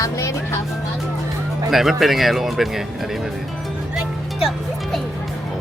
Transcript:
เล่นค่ะ ไหนมันเป็นยังไงลูกมันเป็นไง อันนี้เป็นยังไง จบที่สี่